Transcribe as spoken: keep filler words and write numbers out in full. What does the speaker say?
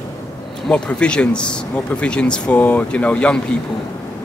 More provisions, more provisions for, you know, young people.